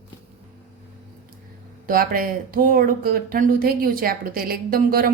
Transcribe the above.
તો આપણે થોડુંક ઠંડુ થઈ ગયું છે આપણું તેલ, એકદમ ગરમ.